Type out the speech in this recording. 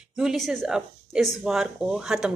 Ulysses अब इस वार को ख़त्म।